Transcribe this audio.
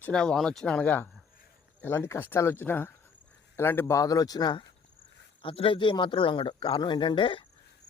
వచ్చినా వాన వచ్చినా అనగా ఎలాంటి కష్టాలు వచ్చినా ఎలాంటి బాధలు వచ్చినా అతడైతే మాత్రం లొంగడు. కారణం ఏంటంటే